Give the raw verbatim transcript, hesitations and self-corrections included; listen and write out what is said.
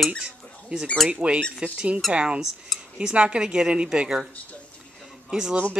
He's a great weight, fifteen pounds. He's not gonna get any bigger. He's a little bit.